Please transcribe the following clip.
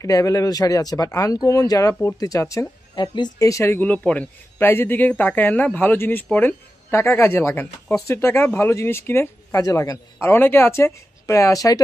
Available sari আছে, but uncommon যারা পড়তে চাচ্ছেন অ্যাটলিস্ট এই শাড়িগুলো পরেন। প্রাইজের দিকে তাকায়েন না, ভালো জিনিস পরেন, টাকা কাজে লাগান, কষ্টের টাকা ভালো জিনিস কিনে কাজে লাগান। আর অনেকে আছে শাড়িটা।